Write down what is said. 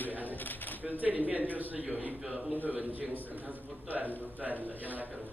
可是这里面就是有一个温慧文精神，它是不断不断的让它更。